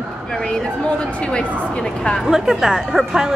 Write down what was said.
Marie, there's more than two ways to skin a cat. Look at that. Her pile.